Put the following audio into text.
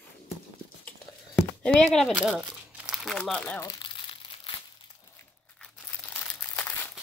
Maybe I could have a donut. Well, not now.